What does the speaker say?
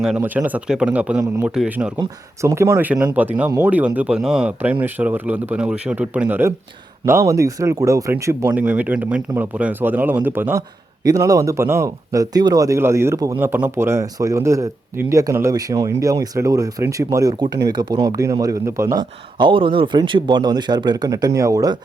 நம்ம சேனலை சப்ஸ்கிரைப் பண்ணுங்கள், அப்போ தான் நமக்கு மோட்டிவேஷனாக இருக்கும். ஸோ முக்கியமான விஷயம் என்னென்னு பார்த்தீங்கன்னா, மோடி வந்து பார்த்தீங்கன்னா பிரைம் மினிஸ்டர் அவர்கள் வந்து பார்த்தீங்கன்னா ஒரு விஷயம் ட்வீட் பண்ணியிருந்தார். நான் வந்து இஸ்ரேல் கூட friendship bonding maintain பண்ண போகிறேன். ஸோ அதனால் வந்து பார்த்தீங்கன்னா இதனால் வந்து பார்த்தீங்கன்னா இந்த தீவிரவாதிகள் அதை எதிர்ப்பு வந்து நான் பண்ண போகிறேன். ஸோ இது வந்து இந்தியாவுக்கு நல்ல விஷயம், இந்தியாவும் இஸ்ரேலும் ஒரு ஃப்ரெண்ட்ஷிப் மாதிரி ஒரு கூட்டணி வைக்க போகிறோம் அப்படிங்கிற மாதிரி வந்து பார்த்தீங்கன்னா அவர் வந்து ஒரு ஃப்ரெண்ட்ஷிப் பாண்டை வந்து ஷேர் பண்ணியிருக்க நெட்டன்யாவோட.